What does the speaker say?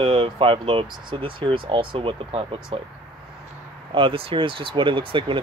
The 5 lobes. So this here is also what the plant looks like. This here is just what it looks like when it